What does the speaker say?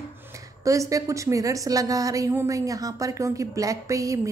तो इस पर कुछ मिरर्स लगा रही हूँ मैं यहाँ पर, क्योंकि ब्लैक पे ये।